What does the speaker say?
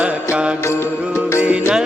ಗುರುವಿನ.